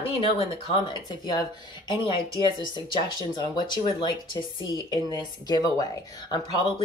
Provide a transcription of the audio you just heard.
Let me know in the comments if you have any ideas or suggestions on what you would like to see in this giveaway. I'm probably